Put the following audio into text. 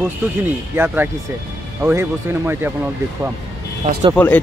বস্তুখিনি ইয়াত ৰাখিছে আৰু সেই বস্তুখিনি মই এতিয়া আপোনালোকক দেখুৱাম। First of all.